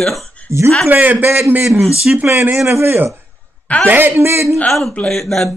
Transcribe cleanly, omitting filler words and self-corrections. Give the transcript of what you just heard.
You playing badminton, she playing the NFL. Badminton? I don't play it. Now,